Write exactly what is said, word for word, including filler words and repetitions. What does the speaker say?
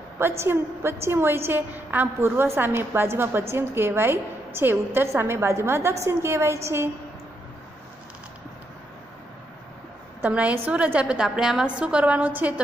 પશ્ચિમ પશ્ચિમ હોય છે. આમ પૂર્વ સામે બાજુમાં પશ્ચિમ કહેવાય છે, ઉત્તર સામે બાજુમાં દક્ષિણ કહેવાય છે. તમને અહીંયા સૂરજ આપે તો આપણે આમાં શું કરવાનું છે? તો